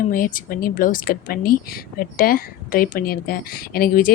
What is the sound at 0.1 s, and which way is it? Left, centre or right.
Speech, left.